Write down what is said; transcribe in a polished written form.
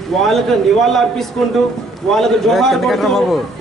వాళ్ళకు నివాళులు అర్పిస్తుంటూ వాళ్ళకు జోహార్ కొడుతూ.